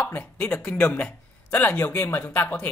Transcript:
này, Little Kingdom này, rất là nhiều game mà chúng ta có thể.